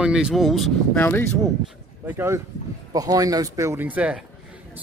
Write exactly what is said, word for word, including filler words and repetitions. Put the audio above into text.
These walls. Now these walls, they go behind those buildings there.